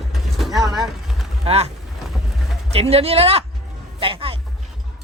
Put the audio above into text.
ยาวนะ อ่ะ กินเดี๋ยวนี้เลยนะ ใจให้